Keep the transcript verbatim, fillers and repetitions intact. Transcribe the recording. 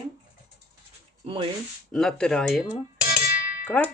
Ми натираємо.